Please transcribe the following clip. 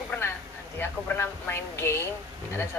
Pernah, nanti aku pernah main game, ada.